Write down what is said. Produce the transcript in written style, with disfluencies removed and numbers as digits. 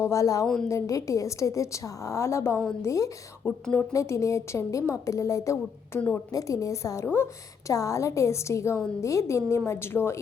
కోవాలా ఉందండి. టేస్ట్ అయితే చాలా బాగుంది. ఉట్టినోటినే తినేయచ్చండి. మా పిల్లలైతే ఉట్టు నోటినే తినేశారు. చాలా టేస్టీగా ఉంది. దీన్ని మధ్యలో.